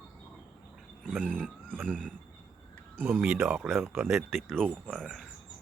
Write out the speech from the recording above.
มัน เมื่อมีดอกแล้วก็ได้ติดลูกมา